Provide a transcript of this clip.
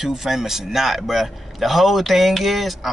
Too famous or not, bruh. The whole thing is, I'm